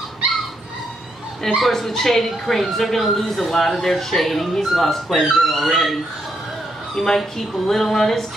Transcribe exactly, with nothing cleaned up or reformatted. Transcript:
And of course, with shaded creams, they're gonna lose a lot of their shading. He's lost quite a bit already. He might keep a little on his